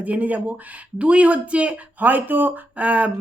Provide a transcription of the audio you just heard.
জেনে যাব। দুই হচ্ছে হয়তো।